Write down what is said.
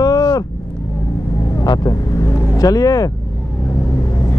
आते हैं, चलिए।